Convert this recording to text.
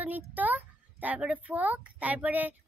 নৃত্য, তারপরে ফোক, তারপরে।